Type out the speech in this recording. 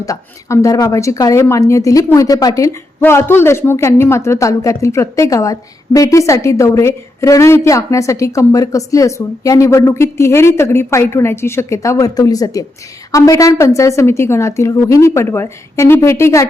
होता. आमदार बाबाजी काळे, मान्य दिलीप मोहिते पाटील व अतुल देशमुख यांनी मात्र तालुक्यातील प्रत्येक गावात भेटीसाठी दौरे, रणनीती आखण्यासाठी कंबर कसली असून या निवडणुकीत तिहेरी तगडी फाईट होण्याची शक्यता वर्तवली जाते. आंबेठाण पंचायत समिती गणातील रोहिणी पडवळ यांनी भेटीगाठी.